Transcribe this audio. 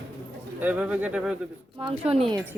এভাবে কেটে এভাবে মাংস নিয়েছি।